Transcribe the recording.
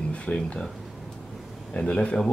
Inflamed. And the left elbow.